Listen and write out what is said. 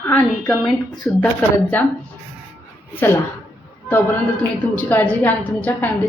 आणि कमेंटसुद्धा करत जा. चला, तोपर्यंत तुम्ही तुमची काळजी घ्या आणि तुमच्या फॅमिली.